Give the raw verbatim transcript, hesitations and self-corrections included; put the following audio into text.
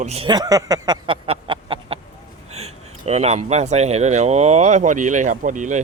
เอาน้ำมาใส่ให้ด้วยเนี่ยโอ้ยพอดีเลยครับ พอดีเลย